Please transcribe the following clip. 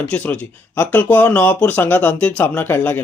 25 रोजी अक्कलकुवा व नवापूर संघात अंतिम सामना खेळला गेला.